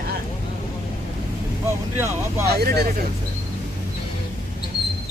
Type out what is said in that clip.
ஒன்றியம் வாப்பா.